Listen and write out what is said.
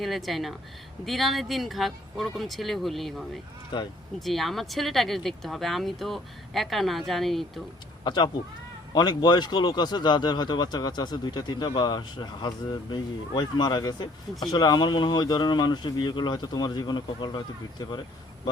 ছেলে চাই না, দিন আনে দিন খাক, ওরকম ছেলে হলেই হবে। তাই? জি, আমার ছেলেটাকে দেখতে হবে, আমি তো একা না, জানেনই তো। আচ্ছা আপু, অনেক বয়স্ক লোক আছে যাদের হয়তো বাচ্চা কাচ্চা আছে দুইটা তিনটা, বা ওয়াইফ মারা গেছে। আসলে আমার মনে হয় ওই ধরনের মানুষকে বিয়ে করলে হয়তো তোমার জীবনে কপালটা হয়তো ফিরতে পারে।